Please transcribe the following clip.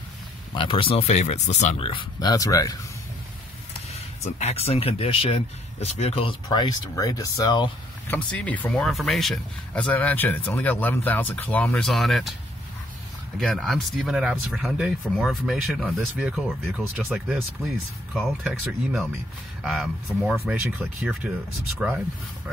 My personal favorite is the sunroof. That's right. It's in excellent condition. This vehicle is priced, ready to sell. Come see me for more information. As I mentioned, it's only got 11,000 kilometers on it. Again, I'm Steven at Abbotsford Hyundai. For more information on this vehicle or vehicles just like this, please call, text, or email me. For more information, click here to subscribe.